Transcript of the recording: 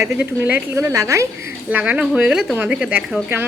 বাড়িতে যে টুনি লাইটগুলো লাগাই, লাগানো হয়ে গেলে তোমাদেরকে দেখাবো কেমন।